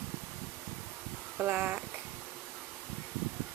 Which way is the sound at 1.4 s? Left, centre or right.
Right.